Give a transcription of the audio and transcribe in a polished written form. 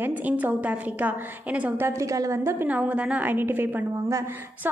In South Africa. ஏன்னா south ஆஃப்ரிக்காவில் வந்தால் பின்ன அவங்க தானே ஐடென்டிஃபை பண்ணுவாங்க. ஸோ.